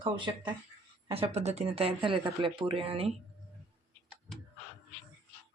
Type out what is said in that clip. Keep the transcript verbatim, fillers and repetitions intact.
खाऊ शकताय. अशा पद्धतीने तयार झालेत आपल्या पुऱ्या आणि.